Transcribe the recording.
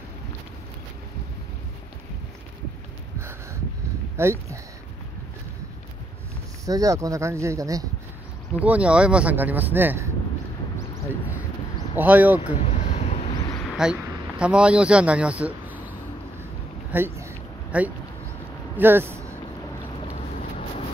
はい。それではこんな感じでいいかね。向こうには青山さんがありますね。はい。おはようくん。はい。たまにお世話になります。はい。はい。以上です。